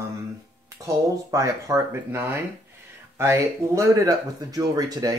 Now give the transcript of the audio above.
Kohl's by Apartment 9. I loaded up with the jewelry today.